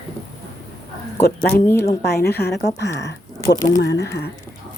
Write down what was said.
กดปลายมีดลงไปนะคะ แล้วก็ผ่ากดลงมานะคะ